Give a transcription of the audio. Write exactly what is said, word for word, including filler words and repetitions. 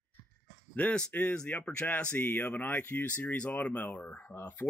This is the upper chassis of an I Q Series Automower. Uh,